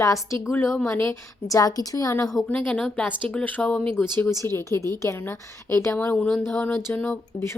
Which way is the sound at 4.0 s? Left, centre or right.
Left.